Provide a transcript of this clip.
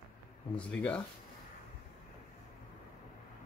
Vamos ligar.